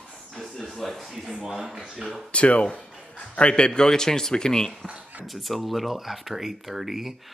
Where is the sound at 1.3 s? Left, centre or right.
Centre.